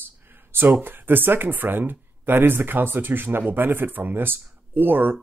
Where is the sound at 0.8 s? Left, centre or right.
Right.